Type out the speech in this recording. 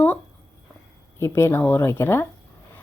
இப்போயே நான் ஊற வைக்கிறேன்.